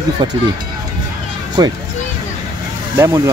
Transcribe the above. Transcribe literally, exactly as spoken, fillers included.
Ufuatilie. Kweli? Diamond.